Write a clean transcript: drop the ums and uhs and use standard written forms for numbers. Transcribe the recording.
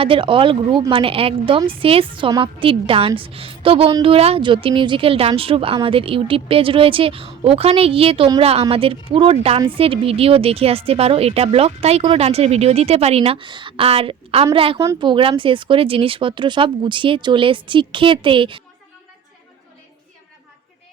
আমাদের all group মানে একদম শেষ সমাপ্তির ডান্স। তো বন্ধুরা, জ্যোতি musical dance group আমাদের ইউটিউব পেজ রয়েছে, ওখানে গিয়ে তোমরা আমাদের পুরো ডান্সের ভিডিও দেখে আসতে পারো। এটা ব্লগ, তাই কোনো ডান্সের ভিডিও দিতে পারি না। আর আমরা এখন প্রোগ্রাম শেষ করে জিনিসপত্র সব গুছিয়ে চলে এসেছি খেতে।